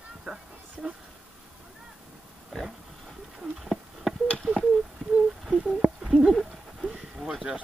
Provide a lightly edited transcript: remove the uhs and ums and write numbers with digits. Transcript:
Всё? Всё. Пойдем? Вот, я.